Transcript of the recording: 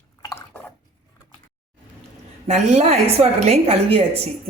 நல்லா ஐஸ் வாட்டர்லேயும் கழுவியாச்சு.